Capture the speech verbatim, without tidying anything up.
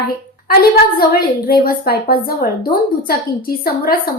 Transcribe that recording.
आहे. अलिबाग जवळील रेवस बायपास जवळ दोन दुचाकींची समोरासमोर.